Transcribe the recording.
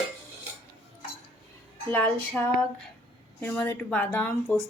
লাল শাক, এর মধ্যে একটু বাদাম, পোস্ত।